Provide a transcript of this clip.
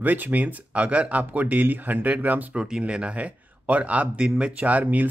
Which means अगर आपको daily 100 grams protein लेना है और आप दिन में 4 मील्स।